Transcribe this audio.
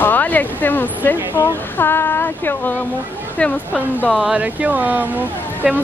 Olha, aqui temos Sephora, que eu amo. Temos Pandora, que eu amo. Temos